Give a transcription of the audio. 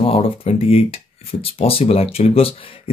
Out of 28, if it's possible actually, because